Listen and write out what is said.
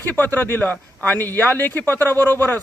पत्र दिलं आणि या लेखी पत्राबरोबरच.